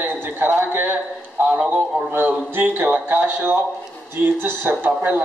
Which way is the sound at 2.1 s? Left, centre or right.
Right.